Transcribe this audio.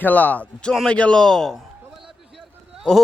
খেলা জমে গেল। ও।